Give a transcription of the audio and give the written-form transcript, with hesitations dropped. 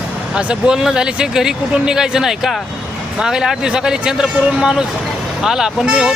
असं बोलणं झाल्याशिवाय घरी कुठून निघायचं नाही का? मागील 8 दिवसाखाली चंद्रपूरहून माणूस आला, पण मी होतो.